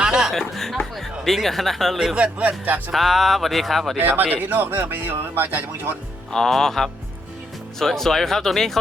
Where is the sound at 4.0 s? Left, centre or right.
Right.